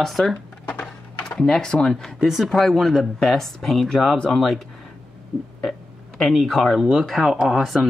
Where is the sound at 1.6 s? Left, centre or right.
Centre.